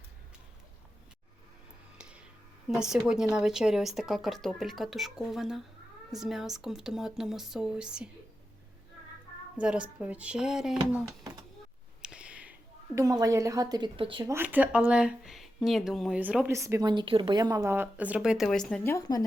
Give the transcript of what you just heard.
У нас сьогодні на вечерю ось така картопелька тушкована з м'яском в томатному соусі. Зараз повечеряємо. Думала я лягати відпочивати, але ні, думаю, зроблю собі манікюр, бо я мала зробити ось на днях. В мене.